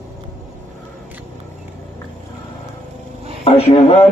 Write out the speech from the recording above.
أشهد.